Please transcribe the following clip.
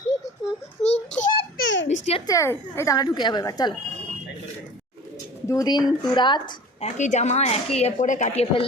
বৃষ্টি হচ্ছে, এই তো আমরা ঢুকে যাবো এবার, চলো। দুদিন দু রাত একই জামা একই ইয়ে পরে কাটিয়ে ফেললাম।